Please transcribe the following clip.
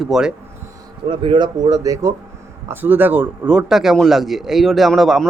পরে। তোমরা ভিডিওটা পুরোটা দেখো। আর শুধু দেখো রোডটা কেমন লাগছে। এই রোডে আমরা আমরা।